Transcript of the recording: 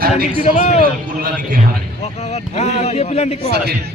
কল্যাণীকে হারে। হ্যাঁ, দিয়ে প্ল্যানটি কর। সাকিব।